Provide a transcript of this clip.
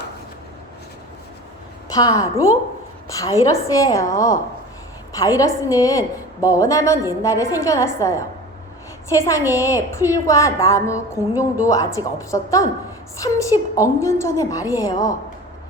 바로 바이러스예요. 바이러스는 머나먼 옛날에 생겨났어요. 세상에 풀과 나무, 공룡도 아직 없었던 30억 년 전의 말이에요.